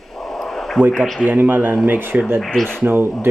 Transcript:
Wake up the animal and make sure that there's no